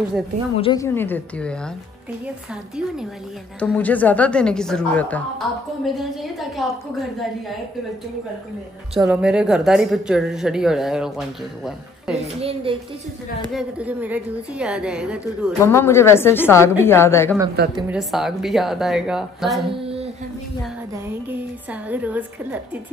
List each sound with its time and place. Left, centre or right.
0.6 s a woman's voice: centre
3.5 s a woman's voice: centre
6.5 s a woman's voice: centre
8.9 s a woman's voice: centre
12.4 s a woman's voice: centre
13.5 s a woman's voice: centre
15.6 s a woman's voice: centre
17.7 s a woman's voice: centre
19.7 s a sound: centre
20.9 s a woman's voice: centre